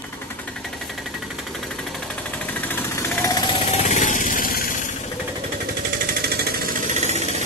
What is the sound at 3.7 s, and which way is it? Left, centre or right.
Vehicle, left.